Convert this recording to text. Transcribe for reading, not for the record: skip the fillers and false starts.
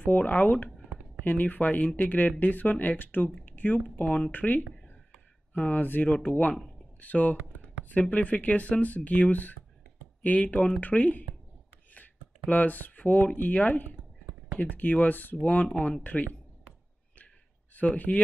4 out, and if I integrate this one, x2 cube on 3, 0 to 1. So simplifications gives 8 on 3 plus 4 ei, it gives us 1 on 3. So here.